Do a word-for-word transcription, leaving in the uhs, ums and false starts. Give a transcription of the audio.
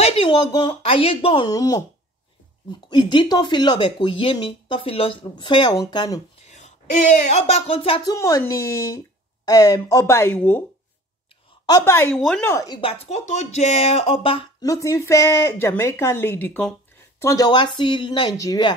Wedding wọn gan, ayé gbọ̀nrún mọ̀. Ìdí tó fi lọ bẹ̀ kò yé mi, tó fi lọ fẹ́yàwó ní Kánò. Ọba kan tí a tún mọ̀ ní ọba Ìwó. Ọba Ìwó náà, ìgbà kó tó jẹ ọba ló ti ń fẹ́ Jamaican lady kan tó ń jọ wá sí Nàìjíríà.